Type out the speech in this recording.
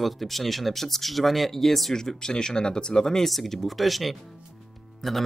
Tutaj przeniesione przed skrzyżowanie, jest już przeniesione na docelowe miejsce, gdzie był wcześniej. Natomiast